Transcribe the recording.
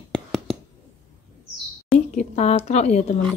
Kita kerok ya teman-teman.